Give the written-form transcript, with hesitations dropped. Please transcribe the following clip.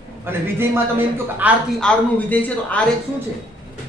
અને વિધેયમાં તમે એમ કહો કે r થી r નું વિધેય છે, તો r એક શું છે?